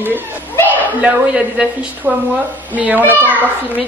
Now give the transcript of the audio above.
Là-haut il y a des affiches toi moi, mais on n'a pas encore filmé.